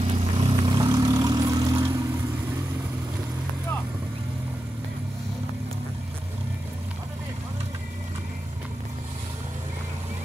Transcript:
(no speech)